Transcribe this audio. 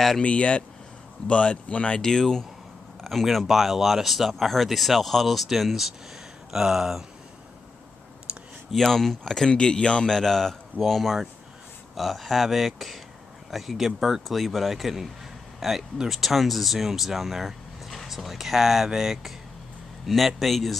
Academy yet, but when I do, I'm gonna buy a lot of stuff. I heard they sell Huddleston's, Yum. I couldn't get Yum at Walmart. Havoc. I could get Berkeley, but I couldn't. There's tons of Zooms down there. So like Havoc, NetBait is